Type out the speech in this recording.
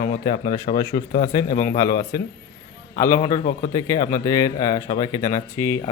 রহমতে আপনারা সবাই সুস্থ আছেন এবং ভালো আছেন। আল্লাহ মোটর পক্ষ থেকে আপনাদের সবাইকে জানাচ্ছি।